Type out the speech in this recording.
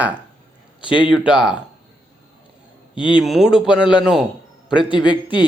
చేయుట. ఈ మూడు పనులను ప్రతి వ్యక్తి.